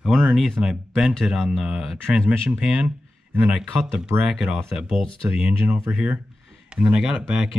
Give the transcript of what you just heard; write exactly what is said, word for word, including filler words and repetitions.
I went underneath and I bent it on the transmission pan, and then I cut the bracket off that bolts to the engine over here, and then I got it back